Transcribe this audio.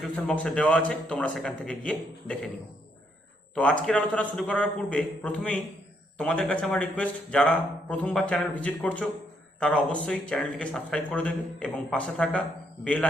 Description বক্সে দেওয়া আছে, তোমরা সেখান থেকে গিয়ে দেখে নিও। তো আজকের আলোচনা শুরু করার পূর্বে প্রথমেই তোমাদের কাছে আমার রিকোয়েস্ট, যারা প্রথমবার চ্যানেল ভিজিট করছো তারা অবশ্যই চ্যানেলটিকে সাবস্ক্রাইব করে দেবে এবং পাশে থাকা বেল।